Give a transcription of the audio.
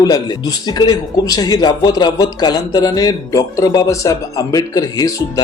लागले. दुसरीकडे हुकुमशाही राबवत राबवत कालांतराने डॉक्टर बाबासाहेब आंबेडकर हे सुद्धा.